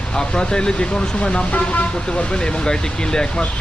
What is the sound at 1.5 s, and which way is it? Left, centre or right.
Speech, left.